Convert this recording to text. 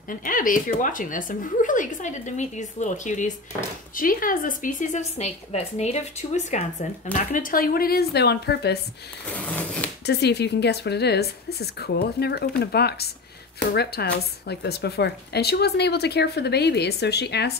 And Abby, if you're watching this, I'm really excited to meet these little cuties. She has a species of snake that's native to Wisconsin. I'm not going to tell you what it is, though, on purpose, to see if you can guess what it is. This is cool. I've never opened a box for reptiles like this before. And she wasn't able to care for the babies, so she asked